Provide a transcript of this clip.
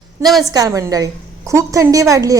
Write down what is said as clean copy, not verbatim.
नमस्कार मंडळी, खूप थंडी वाढली.